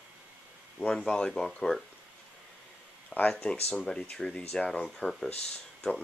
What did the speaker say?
One volleyball court. I think somebody threw these out on purpose. Don't